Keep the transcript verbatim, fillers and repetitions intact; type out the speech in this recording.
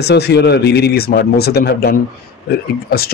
Here are really, really smart. Most of them have done a